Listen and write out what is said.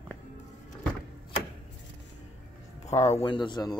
Power windows and